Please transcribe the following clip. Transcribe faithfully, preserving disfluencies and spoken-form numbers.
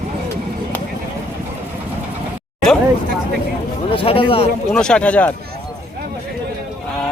উনষাট হাজার।